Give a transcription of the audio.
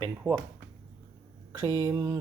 เป็นพวก ครีม